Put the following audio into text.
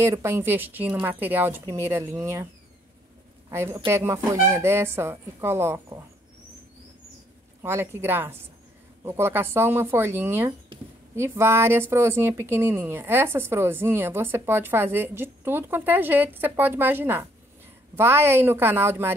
Para investir no material de primeira linha. Aí eu pego uma folhinha dessa, ó, e coloco, ó. Olha que graça. Vou colocar só uma folhinha e várias florzinhas pequenininhas. Essas florzinhas você pode fazer de tudo quanto é jeito que você pode imaginar. Vai aí no canal de Maria.